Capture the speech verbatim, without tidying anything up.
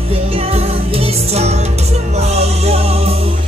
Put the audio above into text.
Again this time tomorrow.